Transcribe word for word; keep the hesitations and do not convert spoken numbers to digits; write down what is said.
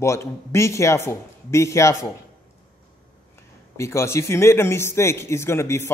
But be careful, be careful. Because if you made a mistake, it's gonna be